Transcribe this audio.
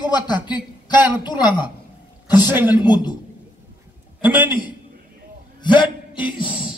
Vata kei kaya na Turaga. Ka sega ni mudu. Emeni. That is